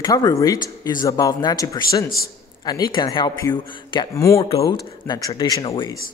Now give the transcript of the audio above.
Recovery rate is above 90%, and it can help you get more gold than traditional ways.